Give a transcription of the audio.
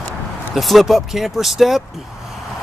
The flip up camper step.